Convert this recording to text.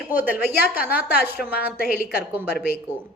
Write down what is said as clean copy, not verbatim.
ಇರ್ಬೋದಲ್ವ? ಯಾಕೆ ಅನಾಥಾಶ್ರಮ ಅಂತ ಹೇಳಿ ಕರ್ಕೊಂಬರ್ಬೇಕು?